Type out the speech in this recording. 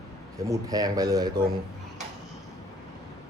เข็มหมุดแทงไปเลยตรง